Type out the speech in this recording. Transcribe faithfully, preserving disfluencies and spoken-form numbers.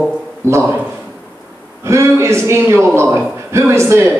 life? Who is in your life? Who is there?